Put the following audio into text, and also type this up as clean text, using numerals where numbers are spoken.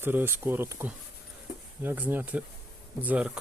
Стараюсь коротко. Як зняти дзеркало?